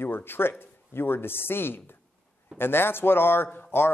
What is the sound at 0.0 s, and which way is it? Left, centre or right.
Speech, left.